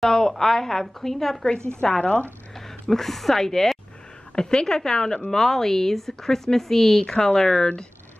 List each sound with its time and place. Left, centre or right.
0.0 s a woman's voice: centre
1.8 s a woman's voice: centre
2.9 s a woman's voice: centre